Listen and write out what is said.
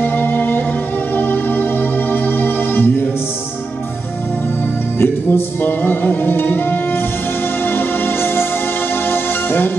Yes, it was mine. And